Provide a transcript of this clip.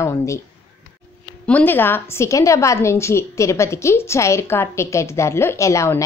ఉంది. ముందుగా సికింద్రాబాద్ నుంచి తిరుపతికి chair car ticket ధరలు ఎలా ఉన్నాయి?